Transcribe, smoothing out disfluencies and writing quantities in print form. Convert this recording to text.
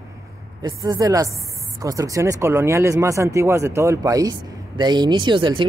Esta es de las construcciones coloniales más antiguas de todo el país, de inicios del siglo.